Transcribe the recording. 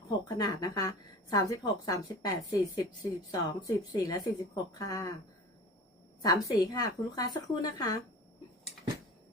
6 ขนาดนะคะ 36 38 40 42 44 และ 46 ค่ะ 3 สีค่ะ คุณลูกค้าสักครู่นะคะ